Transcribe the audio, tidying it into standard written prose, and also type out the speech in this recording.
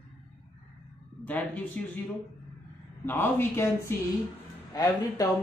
That gives you 0. Now we can see every term.